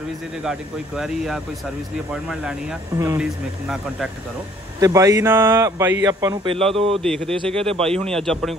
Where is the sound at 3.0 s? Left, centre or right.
Centre.